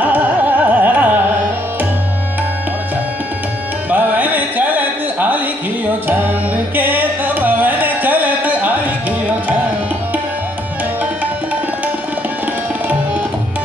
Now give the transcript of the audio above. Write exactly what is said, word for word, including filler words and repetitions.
पवन चलत आलिखियो छंद के, पवन चलत आलिखियो छंद।